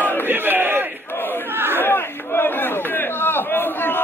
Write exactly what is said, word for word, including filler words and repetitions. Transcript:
Give it!